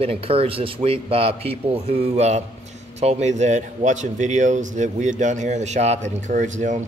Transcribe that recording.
Been encouraged this week by people who told me that watching videos that we had done here in the shop had encouraged them.